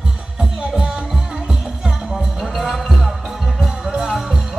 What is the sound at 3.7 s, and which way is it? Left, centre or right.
Music, centre.